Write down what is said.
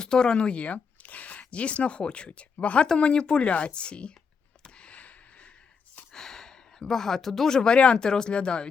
Сторону є. Дійсно хочуть. Багато маніпуляцій. Багато. Дуже варіанти розглядають.